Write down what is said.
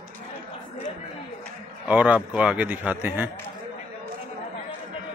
और आपको आगे दिखाते हैं।